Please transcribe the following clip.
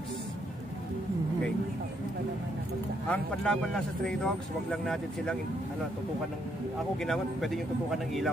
Okay. Ang panlaban lang sa stray dogs, wag lang natin silang tutukan ng, ako ginawa, pwede yung tutukan ng ilaw.